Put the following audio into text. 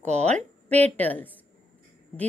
Called petals.